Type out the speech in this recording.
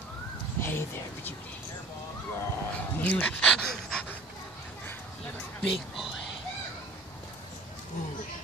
Hey there, beauty. Beauty. You're a big boy. Ooh.